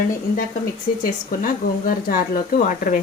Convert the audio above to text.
ఇందాక మిక్సీ చేసుకున్న గోంగూర జార్లోకి వాటర్.